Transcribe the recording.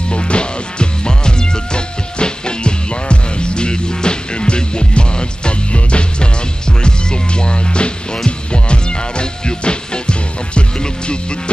Mesmerize the minds. I dropped a couple of lines, nigga, and they were mines by lunchtime. Drink some wine to unwind. I don't give a fuck. I'm taking them to the